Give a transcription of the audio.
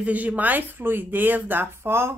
Exigir mais fluidez da forma.